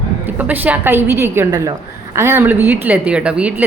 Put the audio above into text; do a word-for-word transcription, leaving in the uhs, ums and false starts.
ഇപ്പം പക്ഷേ ആ കൈവിരിയൊക്കെ ഉണ്ടല്ലോ. അങ്ങനെ നമ്മൾ വീട്ടിലെത്തി കേട്ടോ. വീട്ടിൽ.